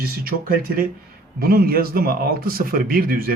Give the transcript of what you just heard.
Çok kaliteli. Bunun yazılımı 6.01'di.